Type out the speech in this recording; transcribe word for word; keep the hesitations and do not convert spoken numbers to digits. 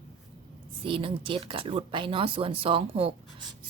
สี่หนึ่งเจ็ดก็หลุดไปเนาะส่วนสองหก